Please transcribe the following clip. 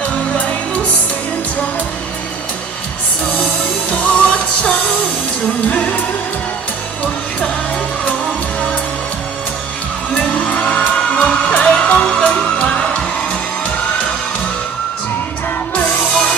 อะไรต้องเสียใจ ส่วนตัวฉันจะลืม ว่าเคยร้องไห้ ลืม ว่าเคยต้องเป็นไป ที่ทำให้อ่อน